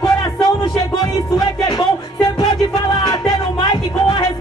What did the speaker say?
Coração não chegou, isso é que é bom. Cê pode falar até no mic com a